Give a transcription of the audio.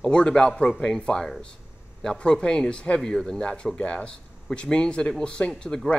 A word about propane fires. Now, propane is heavier than natural gas, which means that it will sink to the ground.